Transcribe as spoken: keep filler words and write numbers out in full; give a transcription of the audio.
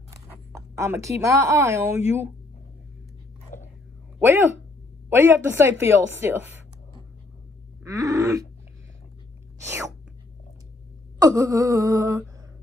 I'ma keep my eye on you. Well, what do you have to say for yourself? Mm. Uh.